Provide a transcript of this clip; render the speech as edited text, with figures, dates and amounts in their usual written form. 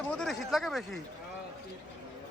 মোদের শীত লাগে বেশি।